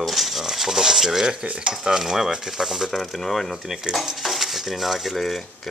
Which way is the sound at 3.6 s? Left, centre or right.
Centre.